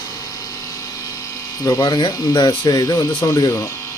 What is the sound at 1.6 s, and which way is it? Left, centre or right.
Speech, left.